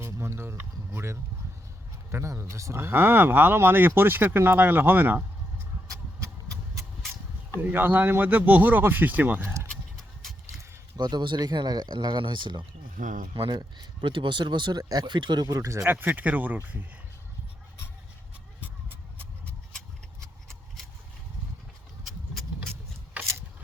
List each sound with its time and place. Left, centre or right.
0.0 s a sound: right
2.0 s speech: right
7.6 s speech: right
9.4 s speech: right
10.9 s speech: right
11.4 s speech: right
13.3 s speech: right
14.8 s speech: right
15.4 s speech: right
15.9 s speech: right
18.6 s vehicle: right
23.2 s a sound: centre